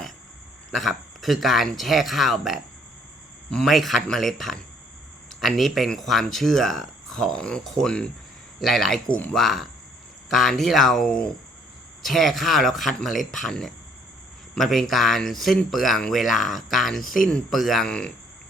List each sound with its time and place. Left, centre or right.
0.7 s speech: centre